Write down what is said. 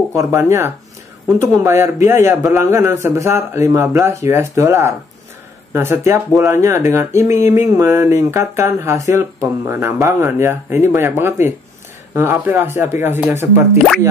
korbannya untuk membayar biaya berlangganan sebesar 15 US dollar. Nah, setiap bulannya dengan iming-iming meningkatkan hasil penambangan ya. Nah, ini banyak banget nih aplikasi-aplikasi yang seperti ini.